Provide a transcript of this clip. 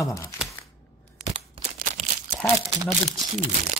Pack number 2.